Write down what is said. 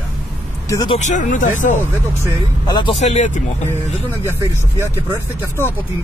Και δεν το ξέρουν ούτε αυτό. Δεν το ξέρει. Αλλά το θέλει έτοιμο. Δεν τον ενδιαφέρει η σοφία και προέρχεται και αυτό από την.